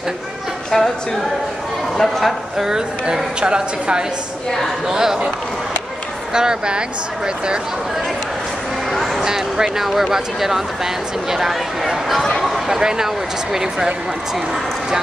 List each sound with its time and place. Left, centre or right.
0.7 s speech: centre
2.0 s speech: centre
2.5 s speech: centre
3.3 s a woman's voice: right
4.8 s speech: centre
6.3 s a woman's voice: centre
9.2 s speech: centre
12.6 s speech: centre